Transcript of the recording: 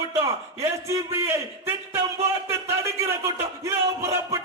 கூட்டம், எஸ்டிபிஐ திட்டம் போட்டு தடுக்கிற கூட்டம் இதோ புறப்பட்டு.